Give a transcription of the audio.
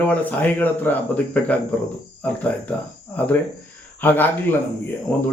ಸಾಹಿಗಳ ಹತ್ರ ಬದುಕಬೇಕಾಗಿ ಬರೋದು, ಅರ್ಥ ಆಯ್ತಾ? ಆದರೆ ಹಾಗಾಗಲಿಲ್ಲ ನಮಗೆ. ಒಂದು.